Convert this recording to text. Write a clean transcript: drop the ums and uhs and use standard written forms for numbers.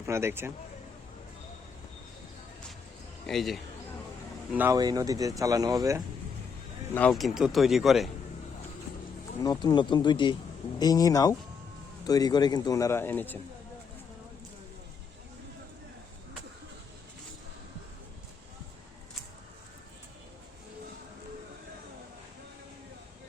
আপনারা দেখছেন, এই যে নাও এই নদীতে চালানো হবে। নাও কিন্তু তৈরি করে নতুন নতুন দুইটি ডিঙি নাও তৈরি করে কিন্তু ওনারা এনেছেন।